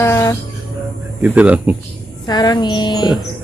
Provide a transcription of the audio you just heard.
Gitu dong. Sarangi.